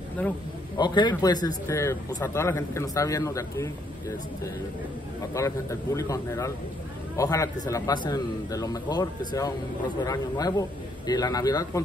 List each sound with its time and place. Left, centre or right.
0.7 s speech: centre
5.3 s speech: centre